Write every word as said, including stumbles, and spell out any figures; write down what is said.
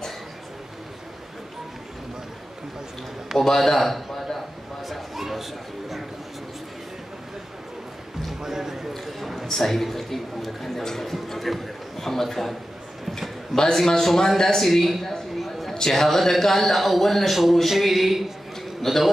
عباده. صاحب ترتیب محمد فهد. بعضی ماشومان داسې دي چې هغه د کال له اول نه شروع شوي دي، نو د.